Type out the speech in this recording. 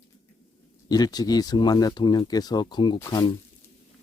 일찍이 이승만 대통령께서 건국한.